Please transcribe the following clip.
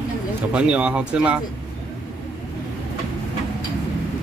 小朋友好吃吗？